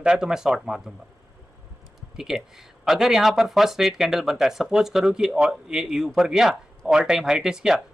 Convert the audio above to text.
है तो मैं शॉर्ट मार दूंगा, ठीक है। अगर यहाँ पर first red candle बनता है, सपोज करो कि ये ऊपर गया, all time high test किया।